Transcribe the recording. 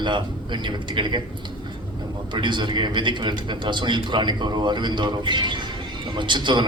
ಎಲ್ಲ ಗಣ್ಯ ವ್ಯಕ್ತಿಗಳಿಗೆ, ನಮ್ಮ ಪ್ರೊಡ್ಯೂಸರ್ಗೆ, ವೇದಿಕೆ ಮೇಲಿರ್ತಕ್ಕಂಥ ಸುನೀಲ್ ಪುರಾಣಿಕ್ ಅವರು, ಅರವಿಂದ್ ಅವರು, ನಮ್ಮ ಚಿತ್ರದ.